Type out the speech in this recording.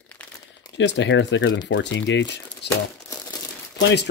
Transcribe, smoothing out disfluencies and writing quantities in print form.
Just a hair thicker than 14 gauge, so plenty strong.